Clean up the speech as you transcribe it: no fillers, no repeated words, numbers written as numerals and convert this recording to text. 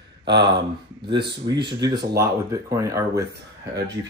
We used to do this a lot with Bitcoin or with GPX.